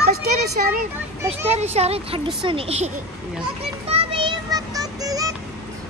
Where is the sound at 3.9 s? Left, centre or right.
Centre.